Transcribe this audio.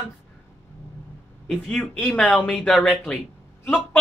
If you email me directly, look